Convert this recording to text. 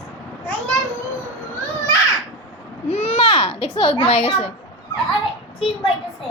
মা দেখছো ঘুমায় গেছে। আরে ঠিক বাইতেছে।